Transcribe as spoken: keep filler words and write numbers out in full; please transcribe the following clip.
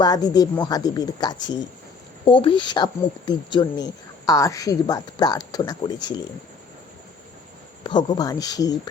দেবাদিদেব মহাদেবের কাছে অভিশাপ মুক্তির জন্যে আশীর্বাদ প্রার্থনা করেছিলেন। ভগবান শিব।